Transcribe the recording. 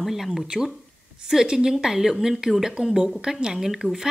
Một chút. Dựa trên những tài liệu nghiên cứu đã công bố của các nhà nghiên cứu Pháp.